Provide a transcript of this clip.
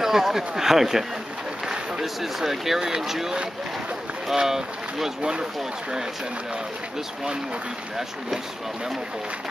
Okay. This is Gary and Julie. It was a wonderful experience, and this one will be actually most memorable.